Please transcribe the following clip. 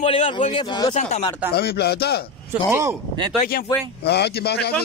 Bolívar fue el que fundó Santa Marta. ¿A mi plata? No. Entonces, ¿quién fue? Ah, ¿quién va a